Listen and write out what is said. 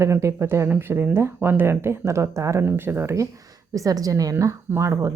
2 ಗಂಟೆ 22 ನಿಮಿಷದಿಂದ 1 ಗಂಟೆ 46 ನಿಮಿಷದವರೆಗೆ ವಿಸರ್ಜನೆಯನ್ನು ಮಾಡ್ಬೋದು.